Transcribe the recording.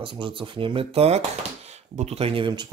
Teraz może cofniemy tak, bo tutaj nie wiem, czy